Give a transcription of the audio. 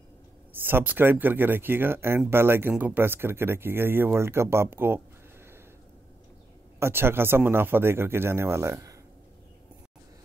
Subscribe करके रखिएगा and bell icon को प्रेस करके रखिएगा। ये वर्ल्ड कप आपको अच्छा खासा मुनाफा दे करके जाने वाला है।